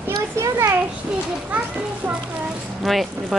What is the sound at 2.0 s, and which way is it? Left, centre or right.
Music, right.